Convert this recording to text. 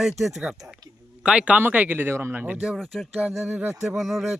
तेच करतात. काय कामं काय केले देवराम लांडे? देवराम लांडेंनी रस्ते बनवले.